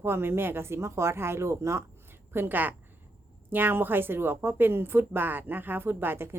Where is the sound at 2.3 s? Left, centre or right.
Right.